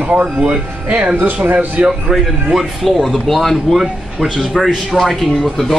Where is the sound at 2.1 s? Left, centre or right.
Centre.